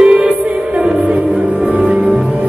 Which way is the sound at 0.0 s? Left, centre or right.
Right.